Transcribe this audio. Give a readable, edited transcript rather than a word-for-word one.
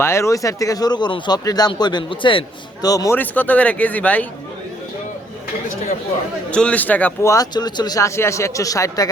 ভাইয়ের ওই সাইড থেকে শুরু করুন, সবটির দাম কইবেন, বুঝছেন তো? মরিচ কত করে কেজি ভাই? 40 টাকা পোয়া, 40 40 80 80 160 টাকা।